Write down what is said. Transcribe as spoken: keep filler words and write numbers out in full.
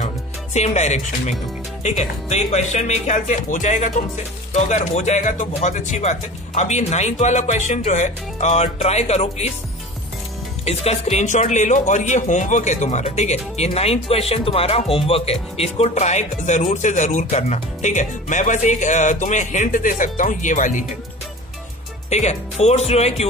Same direction में क्योंकि, ठीक है। तो ये क्वेश्चन मेरे ख्याल से हो जाएगा तुमसे, तो अगर हो जाएगा तो बहुत अच्छी बात है। अब ये नाइन्थ वाला क्वेश्चन जो है ट्राई करो प्लीज, इसका स्क्रीनशॉट ले लो और ये होमवर्क है तुम्हारा, ठीक है। ये नाइन्थ क्वेश्चन तुम्हारा होमवर्क है, इसको ट्राई जरूर से जरूर करना, ठीक है। मैं बस एक तुम्हें हिंट दे सकता हूँ, ये वाली हिंट, ठीक है। फोर्स जो है क्यू।